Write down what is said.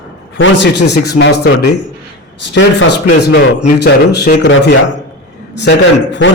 466 marks తోటి state first ప్లేస్లో నిలిచారు షేక్ రఫియా. సెకండ్ 4.